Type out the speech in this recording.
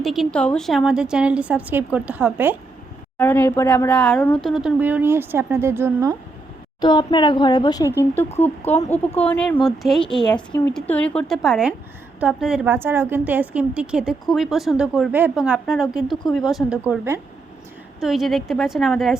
কিন্তু অবশ্যই আমাদের চ্যানেলটি সাবস্ক্রাইব করতে হবে, কারণ এরপরে আমরা আরও নতুন নতুন ভিডিও নিয়ে এসেছি আপনাদের জন্য। তো আপনারা ঘরে বসে কিন্তু খুব কম উপকরণের মধ্যেই এই আইসক্রিমটি তৈরি করতে পারেন। তো আপনাদের বাচ্চারাও কিন্তু আইসক্রিমটি খেতে খুবই পছন্দ করবে এবং আপনারাও কিন্তু খুবই পছন্দ করবেন। তো এই যে দেখতে পাচ্ছেন আমাদের।